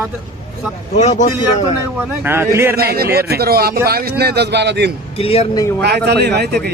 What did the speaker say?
सब थोड़ा बहुत क्लियर तो नहीं हुआ ना? हाँ, क्लियर नहीं, क्लियर नहीं. आप बारिश नहीं, 10-12 दिन. क्लियर नहीं हुआ. काय चालू आहे माहिती आहे का?